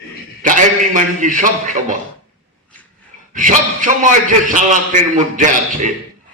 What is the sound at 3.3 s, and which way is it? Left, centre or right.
A man's voice, right.